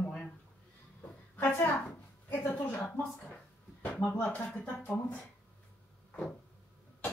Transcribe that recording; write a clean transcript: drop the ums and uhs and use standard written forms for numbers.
Моем. Хотя это тоже отмазка. Могла так и так помыть.